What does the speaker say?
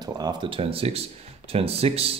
Until after turn 6. Turn 6,